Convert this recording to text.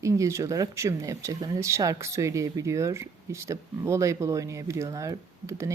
İngilizce olarak cümle yapacaklar. Mesela şarkı söyleyebiliyor, işte voleybol oynayabiliyorlar. Burada da ne